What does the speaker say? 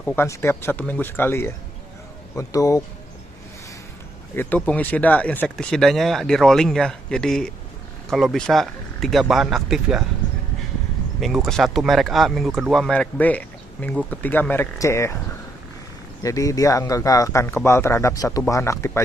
Lakukan setiap satu minggu sekali ya. Untuk itu fungisida, insektisidanya di rolling ya. Jadi kalau bisa 3 bahan aktif ya. Minggu ke-1 merek A, minggu kedua merek B, minggu ketiga merek C ya. Jadi dia nggak akan kebal terhadap satu bahan aktif aja.